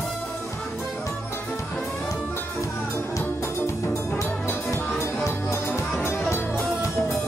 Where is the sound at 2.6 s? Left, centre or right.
Left.